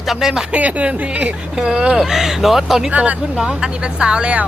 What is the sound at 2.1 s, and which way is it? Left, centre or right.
Speech, centre.